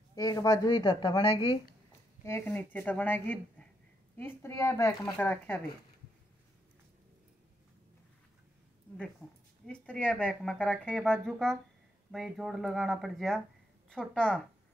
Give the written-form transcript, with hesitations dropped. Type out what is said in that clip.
एक बाजू इधर तो बनेगी, एक नीचे तो बनेगी। इस तरिया बैक में कर रखा भी, देखो इस तरिया बैक में कर रखा ये बाजू का भाई जोड़ लगाना पड़ जा छोटा।